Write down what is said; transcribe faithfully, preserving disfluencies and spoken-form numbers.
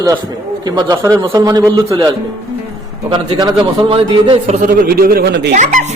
আসবে, কিংবা যশোরের মুসলমানি বললেও চলে আসবে। ওখানে যেখানে যে মুসলমানি দিয়ে দেয়, ছোট ছোট করে ভিডিও করে ওখানে দিই।